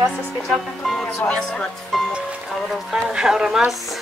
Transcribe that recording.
Asta special pentru Mulțumesc foarte frumos. Au rămas.